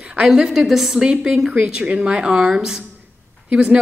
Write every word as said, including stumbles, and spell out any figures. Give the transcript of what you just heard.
I lifted the sleeping creature in my arms. He was no